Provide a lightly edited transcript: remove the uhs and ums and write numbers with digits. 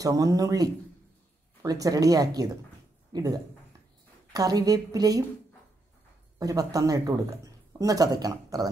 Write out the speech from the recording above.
ചുമന്നുള്ളി പൊളിച്ച് റെഡിയാക്കിയത് ഇടുക. കറിവേപ്പിലയും ഒരു 10 എണ്ണം ഇട്ട് കൊടുക്കുക. ഒന്ന് ചതയ്ക്കണം, അത്ര.